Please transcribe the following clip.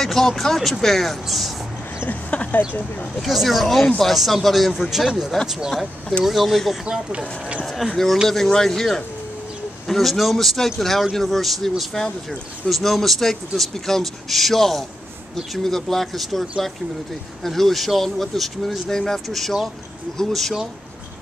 Called contrabands? Because they were owned by somebody in Virginia, that's why. They were illegal property. They were living right here. And there's no mistake that Howard University was founded here. There's no mistake that this becomes Shaw, the community, the black, historic black community. And who is Shaw? What this community is named after, Shaw? Who was Shaw?